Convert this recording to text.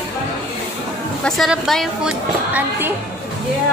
Masarap ba yung food, auntie? Yeah.